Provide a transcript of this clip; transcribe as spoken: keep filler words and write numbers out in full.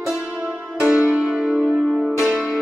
(no speech)